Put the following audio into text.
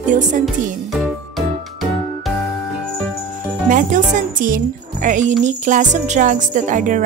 Methylxanthine. Methylxanthine are a unique class of drugs that are derived